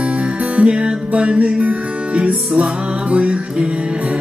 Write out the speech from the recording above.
Нет больных и слабых нет.